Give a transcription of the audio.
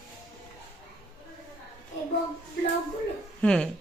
এই ব্লকগুলো। হুম।